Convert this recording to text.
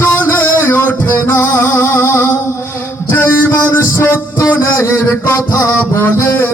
চলে ওঠে না, যে ইমান সত্য ন্যায়ের কথা বলে।